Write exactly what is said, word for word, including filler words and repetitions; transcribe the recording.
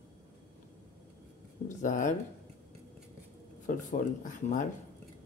بزار، فلفل أحمر.